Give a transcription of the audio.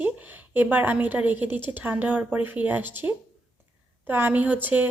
এবার আমি এটা রেখে দিচ্ছি, ঠান্ডা হওয়ার পরে ফিরে আসছি। তো আমি হচ্ছে